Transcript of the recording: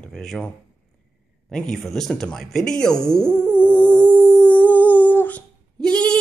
The visual. Thank you for listening to my videos. Yeah.